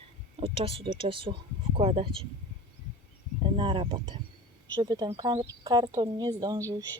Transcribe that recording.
Od czasu do czasu wkładać na rabatę, żeby ten karton nie zdążył się.